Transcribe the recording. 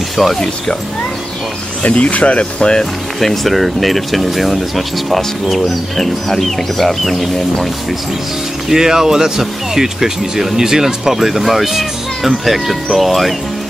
5 years ago. And do you try to plant things that are native to New Zealand as much as possible? And how do you think about bringing in foreign species? Yeah, well, that's a huge question, New Zealand. New Zealand's probably the most impacted by